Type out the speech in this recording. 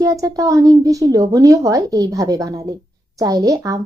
আচারটা অনেক বেশি লোভনীয় হয় এইভাবে বানালে। চাইলে আম।